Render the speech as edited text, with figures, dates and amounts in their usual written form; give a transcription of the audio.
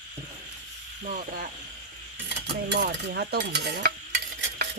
หม้อกะใส่หม้อที่เฮาต้มเลยเนาะ